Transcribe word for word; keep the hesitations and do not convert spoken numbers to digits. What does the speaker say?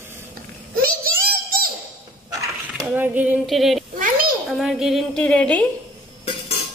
আমার green tea ready. আমার green tea ready.